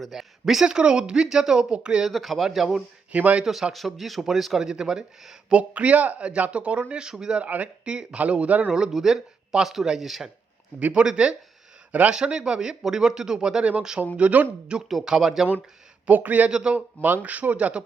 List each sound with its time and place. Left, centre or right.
0.0 s speech: centre
2.0 s speech: centre
3.1 s speech: right
3.4 s speech: centre
7.3 s speech: right
8.7 s speech: centre
10.9 s speech: centre
11.9 s a man's voice: right
12.1 s speech: centre
14.8 s speech: centre
16.0 s speech: right
16.5 s speech: centre
16.7 s speech: right